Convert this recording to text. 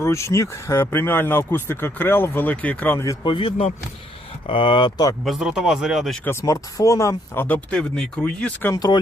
Ручник, преміальна акустика Крел, великий екран відповідно. Так, бездротова зарядочка смартфона, адаптивний круїз контроль.